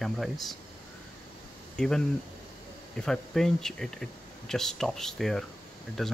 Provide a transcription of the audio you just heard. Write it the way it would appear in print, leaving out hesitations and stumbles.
Camera is. Even if I pinch it, it just stops there. It doesn't.